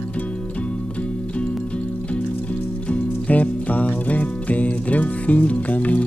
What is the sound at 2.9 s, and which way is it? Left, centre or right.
Music, left.